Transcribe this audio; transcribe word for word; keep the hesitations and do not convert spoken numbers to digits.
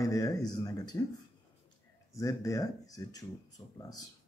There is negative, Z there is a two, so plus.